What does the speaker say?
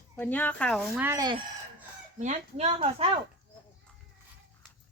เพิ่นย่อเข่าออกมาเลย มันยังย่อเข่าเศร้า